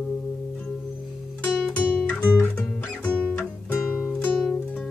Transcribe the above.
(no speech)